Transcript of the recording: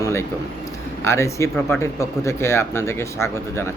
আলাইকুম। RAC প্রপার্টির পক্ষ থেকে আপনাদেরকে স্বাগত জানাচ্ছি।